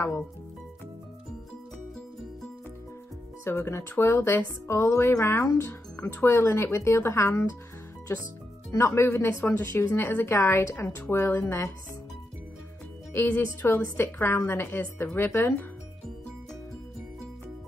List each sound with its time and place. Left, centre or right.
3.4 s a woman's voice: left
8.7 s a woman's voice: left
13.1 s a woman's voice: left